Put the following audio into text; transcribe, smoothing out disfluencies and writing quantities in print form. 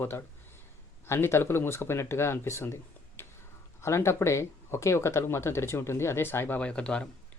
అన్ని తలుపులు మూసుకుపోయినట్టుగా అనిపిస్తుంది. అలాంటప్పుడే ఒకే ఒక తలుపు మాత్రం తెరిచి ఉంటుంది, అదే సాయిబాబా యొక్క ద్వారం.